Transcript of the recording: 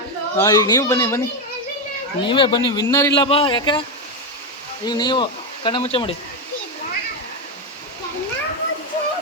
ಹಾಂ, ಈಗ ನೀವು ಬನ್ನಿ, ಬನ್ನಿ, ನೀವೇ ಬನ್ನಿ. ವಿನ್ನರ್ ಇಲ್ಲ ಬಾ. ಯಾಕೆ? ಈಗ ನೀವು ಕಣ್ಣ ಮುಚ್ಚೆ ಮಾಡಿ.